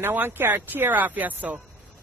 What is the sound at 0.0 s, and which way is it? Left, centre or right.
Speech, right.